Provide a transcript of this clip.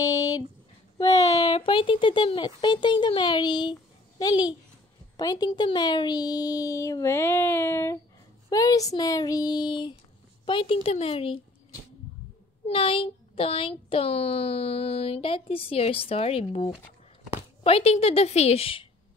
Where? Pointing to Mary. Dali. Pointing to Mary. Where? Where is Mary? Pointing to Mary. Nine, toing, toing. That is your storybook. Pointing to the fish.